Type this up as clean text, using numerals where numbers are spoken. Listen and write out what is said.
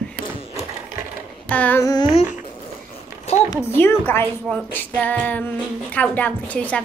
Hope you guys watch the countdown for 2 7.